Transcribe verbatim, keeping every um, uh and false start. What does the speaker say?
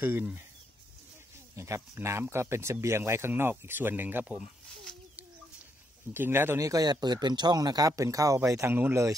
คืน นะครับน้ำก็เป็นเสบียงไว้ข้างนอกอีกส่วนหนึ่งครับผม จริงๆแล้วตรงนี้ก็จะเปิดเป็นช่องนะครับ เป็นเข้าไปทางนู้นเลย